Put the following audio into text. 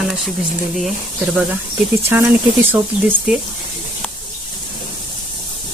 अशी भिजलेली आहे. तर बघा किती छान आणि किती सॉफ्ट दिसते.